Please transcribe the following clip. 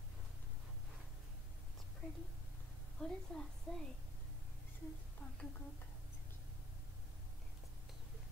It's pretty. What does that say? It says Bakugo Katsuki. It's cute.